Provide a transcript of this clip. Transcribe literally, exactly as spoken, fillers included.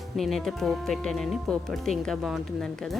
నేనైతే పోపు పెట్టానండి. పోపు పెడితే ఇంకా బాగుంటుందని కదా.